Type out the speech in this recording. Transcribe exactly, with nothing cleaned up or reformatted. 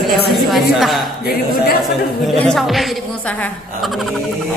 Karyawan swasta. Jadi budak. Insya Allah jadi pengusaha. Amin.